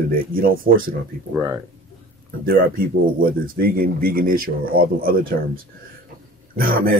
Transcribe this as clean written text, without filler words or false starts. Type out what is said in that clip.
You don't force it on people. Right. There are people, whether it's vegan, veganish, or all the other terms. No, man,